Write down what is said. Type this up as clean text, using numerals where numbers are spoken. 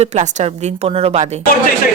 Plaster দিন 15 বাদে।